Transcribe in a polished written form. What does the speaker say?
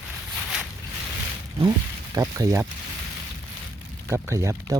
เอ้า กลับขยับ กลับขยับ แต่